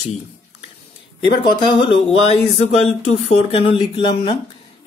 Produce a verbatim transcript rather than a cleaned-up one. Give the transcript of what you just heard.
এবার কথা হলো y is equal to four কেন লিখলাম না?